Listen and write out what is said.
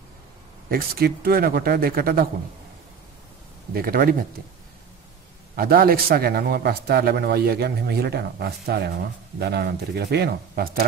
X කිට්ටු වෙනකොට දෙකට දකුණේ. දෙකට වැඩි පැත්තෙන්. අදාළ x අගයන් අනුව ප්‍රස්ථාර ලැබෙන y අගයන් මෙහෙම ඉහළට යනවා. ප්‍රස්ථාර යනවා ධන අනන්තයට කියලා පේනවා. ප්‍රස්ථාර.